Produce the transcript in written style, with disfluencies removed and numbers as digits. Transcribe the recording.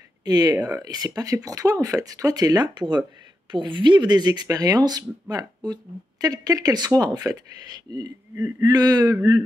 Et c'est pas fait pour toi, en fait. Toi, tu es là pour vivre des expériences, voilà, telles quelles qu'elles soient, en fait. Le,